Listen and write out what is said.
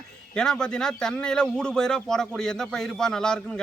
ஏன்னா பார்த்தீங்கன்னா தென்னையில் ஊடு பயிராக போடக்கூடிய எந்த பயிருப்பா நல்லா இருக்குன்னு.